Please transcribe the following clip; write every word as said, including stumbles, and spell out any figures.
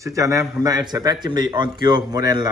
Xin chào anh em, hôm nay em sẽ test chim đi Onkyo model là.